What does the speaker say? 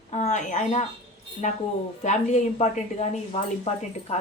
అయినా నాకు family important కానీ వాళ్ళు ఇంపార్టెంట్ కాదు.